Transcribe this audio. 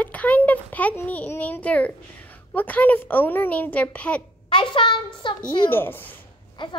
What kind of owner named their pet I found some Edith?